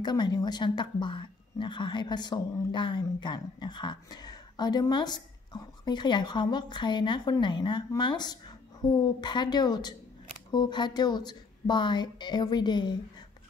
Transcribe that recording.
ก็หมายถึงว่าฉันตักบาตรนะคะ ให้พระสงฆ์ได้เหมือนกันนะคะ The monks มีขยายความว่าใครนะ คนไหนนะ monks who paddled by every day.